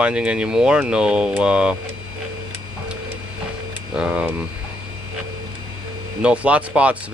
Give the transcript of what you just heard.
Finding anymore, no flat spots.